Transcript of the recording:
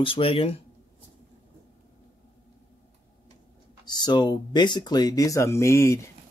Volkswagen. So basically these are made